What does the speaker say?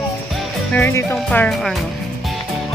Meron ditong parang ano,